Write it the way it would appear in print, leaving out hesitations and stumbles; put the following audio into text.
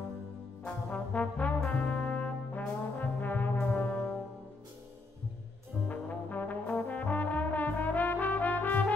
(no speech)